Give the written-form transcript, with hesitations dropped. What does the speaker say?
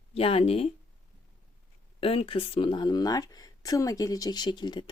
Yani ön kısmını hanımlar tığıma gelecek şekilde.